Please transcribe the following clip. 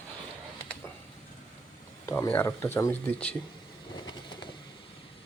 তো আমি আর একটা চামচ দিচ্ছি।